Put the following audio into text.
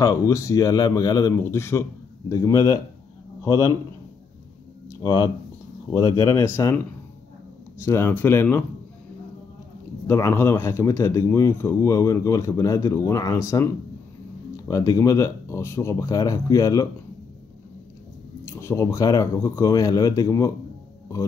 Uga sii yaalaa magaalada Muqdisho, degmada Hodan, oo aad wada garanaysaan sida aan filayno. Dabcan Hodan waxay kamid tahay degmooyinka ugu waaweyn gobolka Banaadir uguna caansan. Waa degmada oo suuqa Bakaaraha ku yaalo. Suuqa Bakaaraha wuxuu ka kooban yahay laba degmo. Oo.